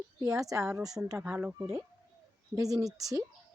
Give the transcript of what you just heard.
পেঁয়াজ আর রসুনটা ভালো করে ভেজে নিচ্ছি।